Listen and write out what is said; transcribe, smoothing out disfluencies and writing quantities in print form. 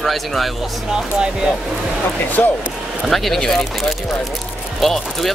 Rising Rivals. An awful idea. Okay. So, I'm not giving you anything. Rising Rivals. Well, do we have